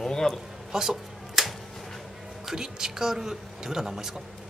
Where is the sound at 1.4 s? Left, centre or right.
Centre.